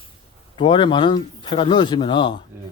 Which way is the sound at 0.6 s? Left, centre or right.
Centre.